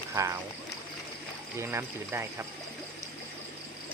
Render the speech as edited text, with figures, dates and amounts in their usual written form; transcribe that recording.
ขาว เลี้ยงน้ำจืดได้ครับ